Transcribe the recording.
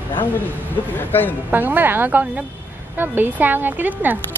Bạn mấy bạn ơi, con này nó bị sao ngay cái đít nè.